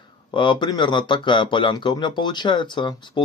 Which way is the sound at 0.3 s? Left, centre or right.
Centre.